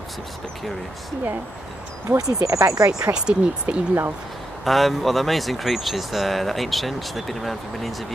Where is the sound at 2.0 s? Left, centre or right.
Right.